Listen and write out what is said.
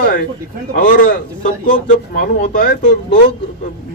है और सबको जब मालूम होता है तो लोग।